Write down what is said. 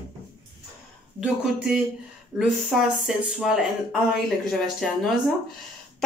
De côté, le Fa Sensual and Oil que j'avais acheté à Noz.